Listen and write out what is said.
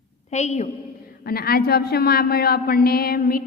થઈ ગયું. અને આ જવાબ શેમાં મળ્યો આપણને?